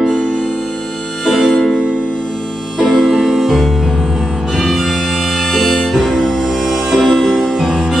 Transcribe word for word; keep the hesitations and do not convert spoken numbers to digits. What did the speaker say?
(no speech)